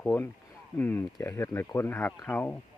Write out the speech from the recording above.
คน จะเฮ็ดให้คนฮักเฮา